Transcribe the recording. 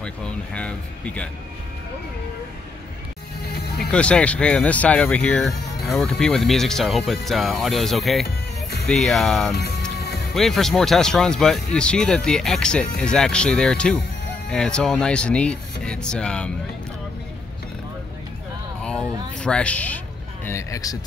Cyclone have begun. Coastetic on this side over here. We're competing with the music, so I hope it audio is okay. The waiting for some more test runs, but you see that the exit is actually there too, and it's all nice and neat. It's all fresh, and it exits.